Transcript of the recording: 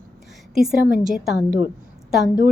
तिसरं म्हणजे तांदूळ. तांदूळ.